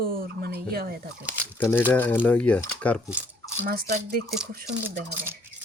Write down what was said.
মানে ইয়া হয়ে থাকে। তাহলে এটা হলো ইয়া কার্পু। মাছটা দেখতে খুব সুন্দর দেখা যায়।